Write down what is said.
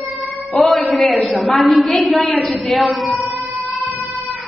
Ô igreja, mas ninguém ganha de Deus.